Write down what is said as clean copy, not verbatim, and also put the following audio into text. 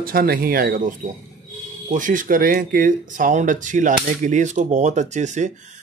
अच्छा नहीं आएगा दोस्तों। कोशिश करें कि साउंड अच्छी लाने के लिए इसको बहुत अच्छे से।